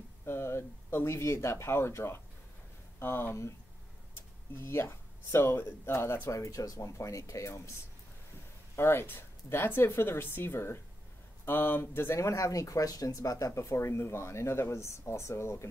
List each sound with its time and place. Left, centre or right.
0.2 s speech: left
4.6 s speech: left
8.7 s speech: left